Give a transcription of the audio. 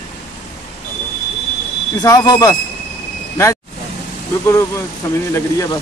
इंसाफ हो बस। मैं बिल्कुल समझ नहीं लग रही है बस।